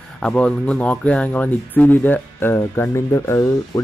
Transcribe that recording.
അപ്പോൾ നിങ്ങൾ നോക്കുകയാണെങ്കിൽ നിക് ഫ്യൂരിയുടെ കണ്ണിന്റെ ഒരു